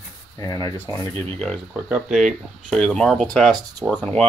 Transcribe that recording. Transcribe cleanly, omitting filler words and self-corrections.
And I just wanted to give you guys a quick update, show you the marble test. It's working well.